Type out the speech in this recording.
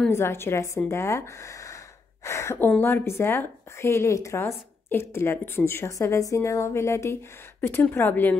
Müzakirəsində onlar bizə xeyli etiraz etdilər. Üçüncü şəxs əvəzliyini əlavə elədik. Bütün problemlər.